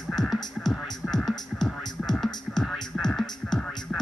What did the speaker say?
(no speech)